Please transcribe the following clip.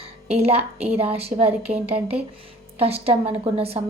ఇలా ఈ రాశి వారికి ఏంటంటే కష్టం అనుకున్న.